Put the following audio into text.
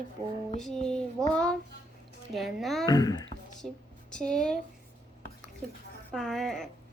15, 15, 얘는 17, 18.